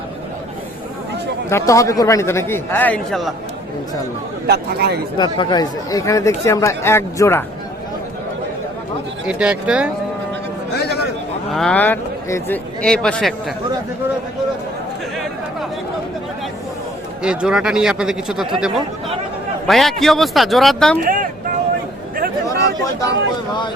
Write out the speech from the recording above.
দাঁত তো হবে কোরবানিতে নাকি? হ্যাঁ, ইনশাল্লাহ। ইনশাআল্লাহ। দাঁত ফাঁকা হয়ে গেছে। দাঁত ফাঁকা হয়েছে। এখানে দেখছি আমরা এক জোড়া, এটা একটা আর এই যে এই পাশে একটা। এই জোড়াটা নিয়ে আপনাদের কিছু তথ্য দেব। ভাইয়া, কি অবস্থা জোড়ার দাম?